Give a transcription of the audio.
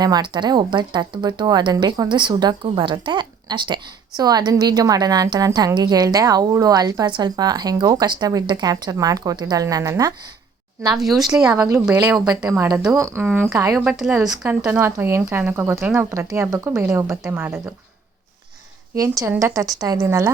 ಮಾಡ್ತಾರೆ. ಒಬ್ಬಟ್ಟು ತಟ್ಬಿಟ್ಟು ಅದನ್ನು ಬೇಕು ಅಂದರೆ ಸುಡೋಕ್ಕೂ ಬರುತ್ತೆ ಅಷ್ಟೇ. ಸೊ ಅದನ್ನು ವೀಡಿಯೋ ಮಾಡೋಣ ಅಂತ ನನ್ನ ತಂಗಿಗೆ ಹೇಳಿದೆ. ಅವಳು ಅಲ್ಪ ಸ್ವಲ್ಪ ಹೆಂಗೋ ಕಷ್ಟ ಬಿದ್ದು ಕ್ಯಾಪ್ಚರ್ ಮಾಡಿಕೊಟ್ಟಿದ್ದಾಳೆ ನನ್ನನ್ನು. ನಾವು ಯೂಶ್ವಲಿ ಯಾವಾಗಲೂ ಬೇಳೆ ಒಬ್ಬಟ್ಟೆ ಮಾಡೋದು. ಕಾಯಿ ಒಬ್ಬಟ್ಟೆಲ್ಲ ರಿಸ್ಕ್ ಅಂತನೋ ಅಥವಾ ಏನು ಕಾರಣಕ್ಕೋ ಗೊತ್ತಿಲ್ಲ, ನಾವು ಪ್ರತಿ ಹಬ್ಬಕ್ಕೂ ಬೇಳೆ ಒಬ್ಬಟ್ಟೆ ಮಾಡೋದು. ಏನು ಚೆಂದ ತಟ್ತಾ ಇದ್ದೀನಲ್ಲ.